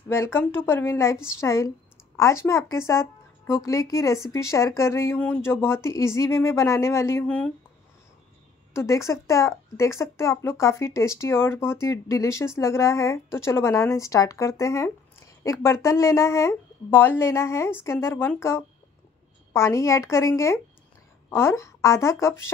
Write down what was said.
Welcome to Parveen lifestyle. आज मैं आपके साथ ढोकले की रेसिपी शेयर कर रही हूँ जो बहुत ही इजी वे में बनाने वाली हूँ। तो देख सकते हो आप लोग, काफ़ी टेस्टी और बहुत ही डिलीशियस लग रहा है। तो चलो बनाना स्टार्ट करते हैं। एक बर्तन लेना है, बॉल लेना है, इसके अंदर 1 कप पानी ऐड करेंगे और आधा कप।